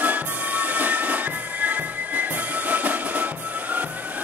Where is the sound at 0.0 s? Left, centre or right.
Right.